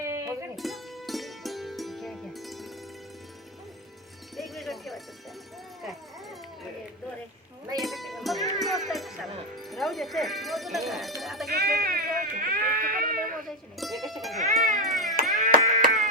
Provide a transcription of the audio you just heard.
मोजून घे. घ्या, घ्या. वेगवेगळं ठेवायचं असतं ना. काय? म्हणजे दोरे. नाही, एकाच ठिकाणी. मग मोजताय कशाला? राहू दे चल. मोजू नका. आता घेतलं तर ठेवायचे. ठिकाणी मोजायचे नाही. एकाच ठिकाणी ठेवा.